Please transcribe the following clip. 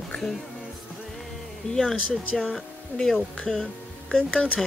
颗，一样是加6颗，跟刚才。